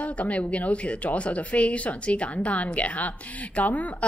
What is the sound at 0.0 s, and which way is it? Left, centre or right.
A woman's voice, left.